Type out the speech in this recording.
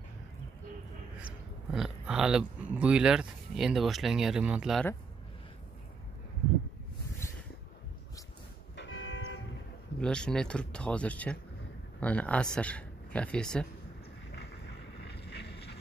Mana hali bu uylar endi boshlangan remontlari. Bular shunday turibdi hozircha. Mana Asr kafesi.